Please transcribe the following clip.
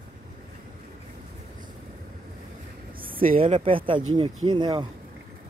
CL apertadinho aqui, né, ó.